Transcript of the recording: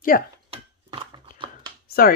Yeah. Sorry.